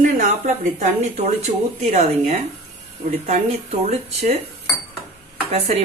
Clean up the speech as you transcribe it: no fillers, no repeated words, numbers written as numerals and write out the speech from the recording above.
நாப்பில் இப்படி தண்ணி தொளிச்சு ஊத்திடாதீங்க. இப்படி தண்ணி தொளிச்சு பெசரி.